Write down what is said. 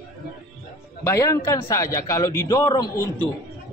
Bayangkan saja kalau didorong untuk